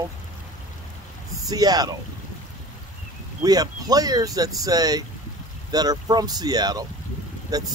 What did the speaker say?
Seattle. We have players that say that are from Seattle that